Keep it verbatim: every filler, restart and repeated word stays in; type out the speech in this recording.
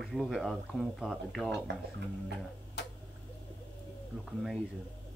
Just love it how they come up out the darkness and uh, look amazing.